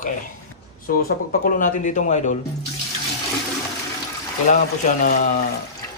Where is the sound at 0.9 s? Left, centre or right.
Left.